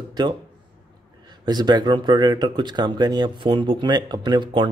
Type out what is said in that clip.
सकते हो। वैसे बैकग्राउंड प्रोटेक्टर कुछ काम का नहीं है, आप फ़ोन बुक में अपने।